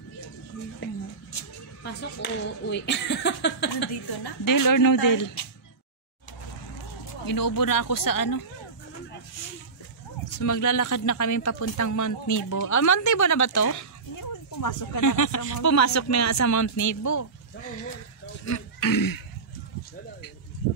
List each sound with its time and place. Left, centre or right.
0.8 s a sound: left
4.2 s speech: left
7.2 s speech: left
10.2 s speech: left
18.4 s throat clearing: left